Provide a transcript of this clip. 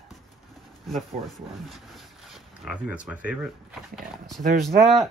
The fourth one. I think that's my favorite. Yeah, so there's that.